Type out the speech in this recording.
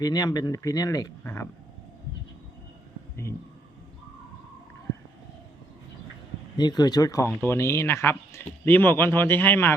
Pinion เป็น pinion เหล็กนะครับ นี่คือชุดของตัวนี้นะครับรีโมทคอนโทรลที่ให้มา